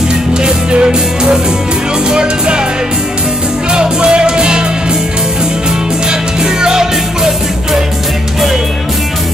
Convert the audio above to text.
Left there was a little more alive somewhere else. After all, it was a great big world.